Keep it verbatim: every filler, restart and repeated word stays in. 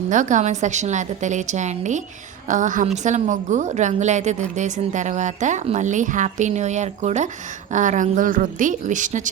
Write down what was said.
Comment సెక్షన్లో అయితే తెలియచేయండి. హంసల ముగ్గు రంగులు అయితే దిద్దేసిన తర్వాత మళ్ళీ happy new year కూడా రంగులు రుద్ది విష్ణు.